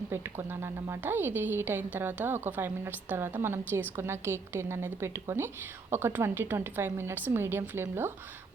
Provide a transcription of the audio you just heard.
పెట్టుకున్నాను అన్నమాట. ఇది హీట్ అయిన తర్వాత ఒక 5 మినిట్స్ తర్వాత మనం చేసుకున్న కేక్ టిన్ అనేది పెట్టుకొని ఒక 20-25 మినిట్స్ మీడియం ఫ్లేమ్లో.